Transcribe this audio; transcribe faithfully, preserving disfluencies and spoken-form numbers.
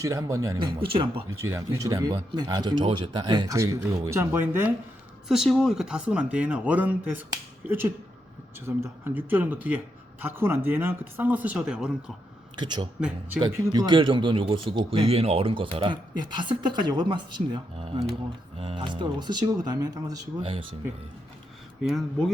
일주일에 한 번요, 아니면 뭐 네, 일주일에 한 번. 네, 일주일에 한 일주일에 한 번. 여기, 네, 아, 저 적으셨다. 네, 네, 제가 다시 일주일에 한 읽어보겠습니다. 번인데 쓰시고 이렇게 다 쓰고 난 뒤에는 어른 돼서 일주일, 죄송합니다. 한 육 개월 정도 뒤에 다 크고 난 뒤에는 그때 싼 거 쓰셔도 돼요. 어른 거. 그쵸. 어, 네, 지금 피부가- 그러니까 육 개월 정도는 요거 쓰고 그 네. 이후에는 어른 거 써라. 네, 예, 다 쓸 때까지 이것만 쓰시면 돼요. 아, 아, 요거 아. 다 쓸 때 이거 쓰시고 그 다음에 딴 거 쓰시고. 알겠습니다. 네. 예. 얘는 목이.